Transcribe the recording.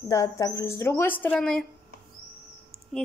Да, также с другой стороны. И